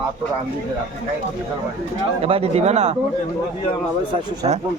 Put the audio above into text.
এবার দিবে না? হ্যাঁ?